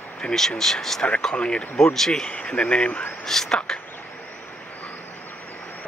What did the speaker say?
Venetians started calling it Burji, and the name stuck.